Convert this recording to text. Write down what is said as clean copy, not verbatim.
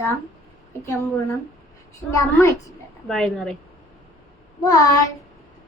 വെക്കാൻ പോണം. എന്റെ അമ്മ വെച്ചിട്ടുണ്ട്. ബൈ എന്ന് പറയും. ബൈ.